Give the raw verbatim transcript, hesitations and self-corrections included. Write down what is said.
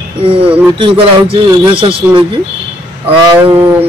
Meeting କରାହେଉଛି ଭିଏସ୍ଏସ୍କୁ ନେଇକି ଆଉ।